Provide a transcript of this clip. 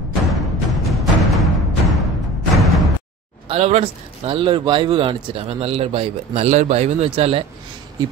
Hello friends, നല്ലൊരു vibe കാണിച്ചിട്ടാണ്. നല്ലൊരു vibe എന്ന് വെച്ചാൽ ഈ